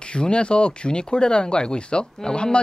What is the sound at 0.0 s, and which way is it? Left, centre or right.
Speech, left.